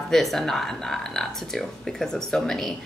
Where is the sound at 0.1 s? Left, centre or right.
Centre.